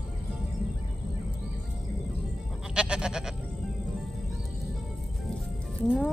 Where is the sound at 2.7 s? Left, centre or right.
Centre.